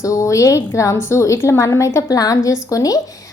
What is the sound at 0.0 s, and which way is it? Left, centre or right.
A woman's voice, left.